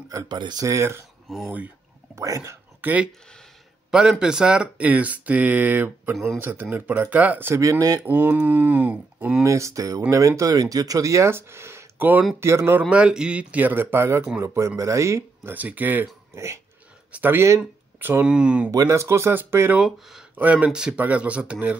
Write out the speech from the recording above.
Al parecer muy buena, ¿ok? Para empezar, bueno, vamos a tener por acá, se viene un evento de 28 días con tier normal y tier de paga, como lo pueden ver ahí. Así que está bien, son buenas cosas, pero obviamente si pagas vas a tener